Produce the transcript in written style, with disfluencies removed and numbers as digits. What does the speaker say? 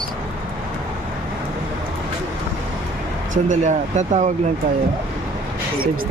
Sandali, tatawag lang tayo. 6.